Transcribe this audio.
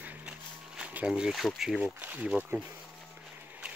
Kendinize çok iyi bakın.